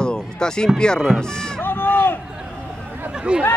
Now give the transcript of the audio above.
Está sin piernas.